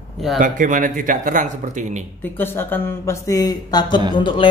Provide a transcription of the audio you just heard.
Ya. Bagaimana tidak terang seperti ini? Tikus akan pasti takut untuk